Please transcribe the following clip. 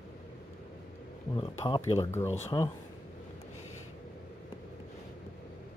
One of the popular girls, huh?